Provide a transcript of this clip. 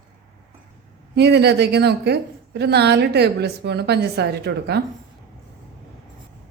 ഇനി ഇതിന്റെ അകത്തേക്ക് നമുക്ക് ഒരു 4 ടേബിൾ സ്പൂൺ പഞ്ചസാര ഇട്ട് കൊടുക്കാം.